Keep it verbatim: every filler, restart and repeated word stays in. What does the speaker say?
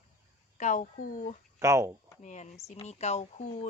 เก้าคู่ เก้า แม่นสิมีเก้าคู่